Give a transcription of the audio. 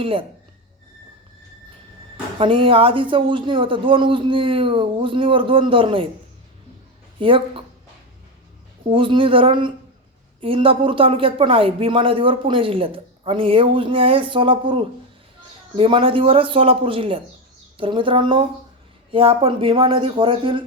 जिल्ह्यात. आणि आधीचं उजनी होतं, दोन उजनीवर दोन धरणं आहेत. एक उजनी धरण इंदापूर तालुक्यात पण आहे, भीमा नदीवर पुणे जिल्ह्यात. आणि हे उजनी आहे सोलापूर, भीमा नदीवरच सोलापूर जिल्ह्यात. तर मित्रांनो, हे आपण भीमा नदी खोऱ्यातील.